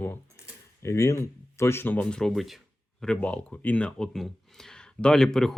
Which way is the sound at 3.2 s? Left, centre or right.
Left.